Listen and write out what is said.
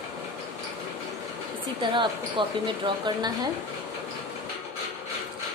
इसी तरह आपको कॉपी में ड्रॉ करना है।